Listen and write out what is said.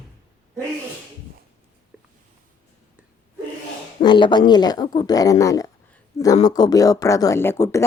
നല്ല ഭംഗിയല്ലേ കൂട്ടുകാരെന്നാൽ നമുക്ക് ഉപയോഗപ്രദമല്ലേ കൂട്ടുകാർ.